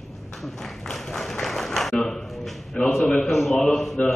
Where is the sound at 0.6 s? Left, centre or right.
Centre.